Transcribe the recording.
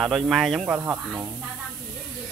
ដូចម៉ែខ្ញុំគាត់ហត់ហ្មង។